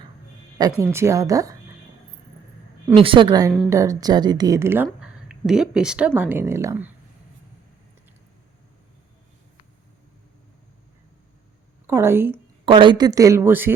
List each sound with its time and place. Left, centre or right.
0.8 s a woman's voice: centre
3.0 s a woman's voice: centre
11.9 s a woman's voice: centre